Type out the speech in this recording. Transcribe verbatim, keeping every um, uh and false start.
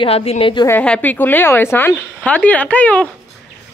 हादी ने जो है हैप्पी को ले आओ एहसान, हादी रखा ही हो।